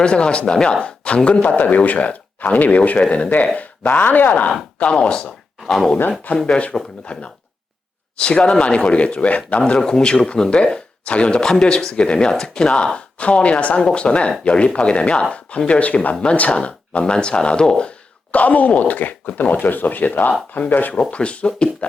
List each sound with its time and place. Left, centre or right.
0.0 s a man's voice: centre; by 4.5 s left
4.9 s a man's voice: centre
18.3 s speech: left
21.1 s a man's voice: left